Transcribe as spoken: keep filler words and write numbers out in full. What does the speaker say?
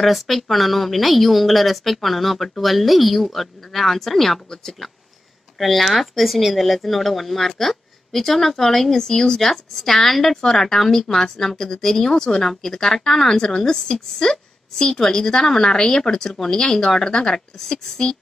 Respect பண்ணணும் அப்படின்னா you உங்களை ரெஸ்பெக்ட் பண்ணணும். அப்போ டுவெல் you அப்படின்ற ஆன்சரை ஞாபகம் வச்சுக்கலாம். அப்புறம் லாஸ்ட் கொஸ்டின் இந்த லெசனோட one mark. Which one of following is used as standard for atomic mass? நமக்கு இது தெரியும். ஸோ நமக்கு இது கரெக்டான ஆன்சர் வந்து six C twelve. இதுதான் நம்ம நிறைய படிச்சிருக்கோம் இல்லையா? இந்த ஆர்டர் தான் correct. Six C.